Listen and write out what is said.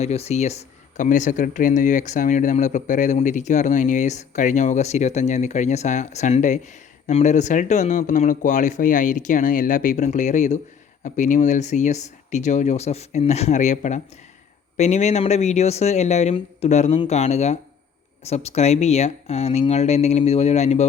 ഒരു CS company secretary എന്നൊരു എക്സാമിന് വേണ്ടി നമ്മൾ പ്രിപ്പയർ ചെയ്തുകൊണ്ടിരിക്കുമായിരുന്നു. എനിവേസ്, കഴിഞ്ഞ ഓഗസ്റ്റ് 25-ാം തീയതി, കഴിഞ്ഞ സൺഡേ നമ്മുടെ റിസൾട്ട് വന്നു. അപ്പോൾ നമ്മൾ ക്വാളിഫൈ ആയിരിക്കുകയാണ്. എല്ലാ പേപ്പറും ക്ലിയർ ചെയ്തു. അപ്പോൾ ഇനി മുതൽ CS Tijo Joseph എന്ന് അറിയപ്പെടാം. അപ്പോൾ എനിവേ, നമ്മുടെ വീഡിയോസ് എല്ലാവരും തുടർന്നും കാണുക, സബ്സ്ക്രൈബ് ചെയ്യുക. നിങ്ങളുടെ എന്തെങ്കിലും ഇതുപോലെയുള്ള അനുഭവം.